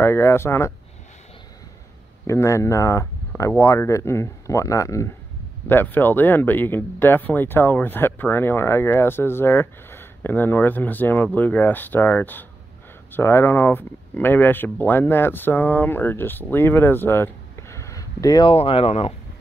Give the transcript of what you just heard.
Ryegrass on it. And then I watered it and whatnot, and that filled in, but you can definitely tell where that perennial ryegrass is there, and then where the Mazama bluegrass starts. So I don't know if maybe I should blend that some or just leave it as a deal. I don't know.